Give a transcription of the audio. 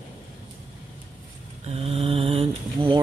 And more.